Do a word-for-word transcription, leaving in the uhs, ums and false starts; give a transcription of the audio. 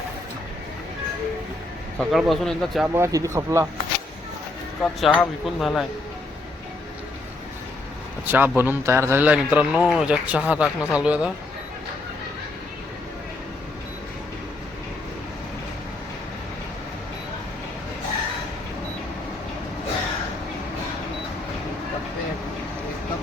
सकाळपासून यांचा चहा बघा किती खपला, का चहा विकून झालाय. चहा बनवून तयार झालेला आहे मित्रांनो. याच्यात चहा टाकणं चालू आहे आता. एक कप.